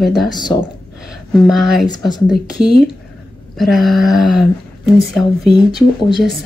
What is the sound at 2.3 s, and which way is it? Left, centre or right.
Speech, left.